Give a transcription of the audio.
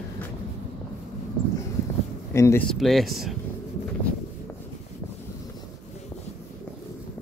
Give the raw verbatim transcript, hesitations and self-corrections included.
in this place.